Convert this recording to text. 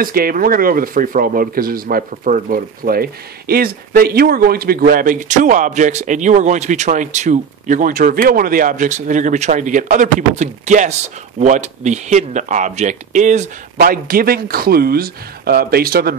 This game, and we're going to go over the free-for-all mode because it is my preferred mode of play, is that you are going to be grabbing two objects and you are going to be you're going to reveal one of the objects, and then you're going to be trying to get other people to guess what the hidden object is by giving clues based on the